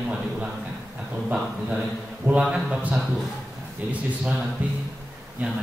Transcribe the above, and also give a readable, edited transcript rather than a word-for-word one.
Mau diulangkan atau bab, misalnya ulangan bab 1. Nah, jadi siswa nanti nyaman.